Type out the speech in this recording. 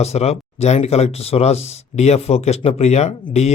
Srinivasarao, joint collector Swaraj, DFO Krishnapriya,